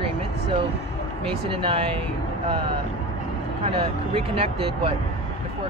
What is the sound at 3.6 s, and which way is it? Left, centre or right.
Speech, right.